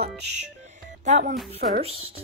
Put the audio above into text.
Watch that one first.